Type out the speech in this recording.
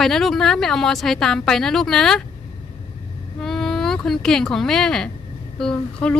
ไปนะลูกนะแม่เอามอไซค์ตามไปนะลูกนะ คนเก่งของแม่ดูเขารู้